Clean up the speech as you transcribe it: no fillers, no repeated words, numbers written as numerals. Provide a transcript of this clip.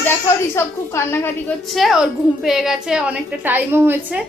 দেখো ঋষভ খুব কান্নাকাটি করছে, ওর ঘুম পেয়ে গেছে, অনেকটা টাইমও হয়েছে।